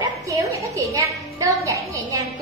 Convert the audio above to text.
Rất chéo nha các chị nha, đơn giản nhẹ nhàng.